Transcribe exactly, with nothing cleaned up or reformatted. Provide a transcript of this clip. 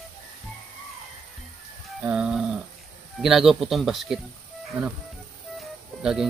Uh, ginagawa po itong basket. Ano? Gagawin.